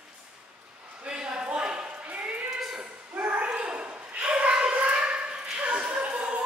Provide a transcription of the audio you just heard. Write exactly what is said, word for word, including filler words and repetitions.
Where's my boy? Here he is. Where are you? Hi, Rocky Dog. How's my boy?